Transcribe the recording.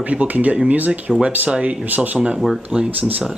People can get your music, your website, your social network links and such.